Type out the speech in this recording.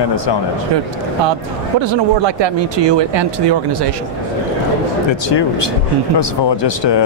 Ananthonij. Good. What does an award like that mean to you and to the organization? It's huge. First of all, just